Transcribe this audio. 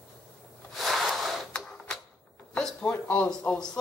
At this point, all that's